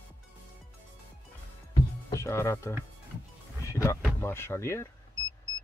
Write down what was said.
Așa arată și la marșalier.